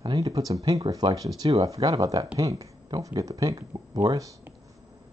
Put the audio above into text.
I need to put some pink reflections too. I forgot about that pink. Don't forget the pink, Boris.